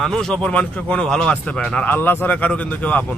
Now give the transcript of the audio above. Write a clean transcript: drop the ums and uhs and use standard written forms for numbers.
মানুষ অপর মানুষকে কোনো ভালোবাসতে পারে না, আর আল্লাহ ছাড়া কারো কিন্তু কেউ আপন।